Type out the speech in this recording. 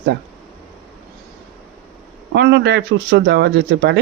অন্য ড্রাই ফ্রুটসও দেওয়া যেতে পারে।